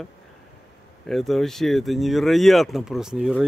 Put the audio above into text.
Это вообще, это невероятно, просто невероятно.